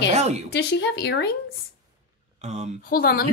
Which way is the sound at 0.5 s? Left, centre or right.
Left.